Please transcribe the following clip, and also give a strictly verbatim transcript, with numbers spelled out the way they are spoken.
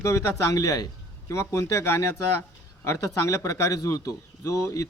कविता चांगली आहे किंवा कोणत्या गाण्याचा अर्थ चांगल्या प्रकारे जुळतो, जो.